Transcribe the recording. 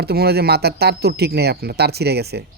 তো মনে হয় যে মাথার তার তো ঠিক নেই আপনার, তার ছিঁড়ে গেছে।